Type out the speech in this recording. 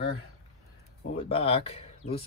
Move it back, loosen.